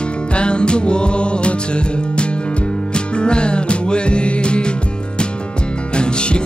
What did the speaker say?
And the water ran away, and she.